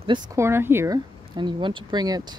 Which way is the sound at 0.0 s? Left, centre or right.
Centre.